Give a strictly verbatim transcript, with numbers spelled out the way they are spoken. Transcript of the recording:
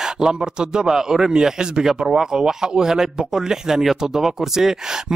Lambar toddoba, Oromiya, xisbiga Barwaaqo waxa uu helay boqol lixdan iyo toddoba kursi.